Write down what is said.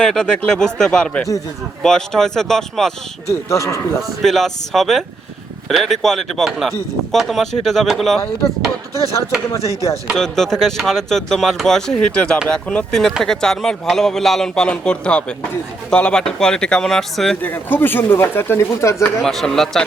এটা দেখলে বুঝতে পারবে। জি জি জি। বয়সটা হয়েছে 10 মাস। জি, 10 মাস প্লাস। প্লাস হবে, রেডি কোয়ালিটি বকনা। জি। কত মাসে হিটে যাবে এগুলো? ভাই, এটা 14 থেকে 14.5 মাসে হিটে আসে। 14 থেকে 14.5 মাস বয়সে হিটে যাবে। এখনো 3 থেকে 4 মাস ভালোভাবে লালন পালন করতে হবে। তলাবাটির কোয়ালিটি কেমন আসছে? দেখেন, খুবই সুন্দর ভাই, চারটা নিপুল চার জায়গায়। মাশাআল্লাহ।